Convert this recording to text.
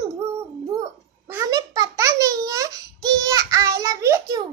हमें पता नहीं है कि ये I love you क्यों।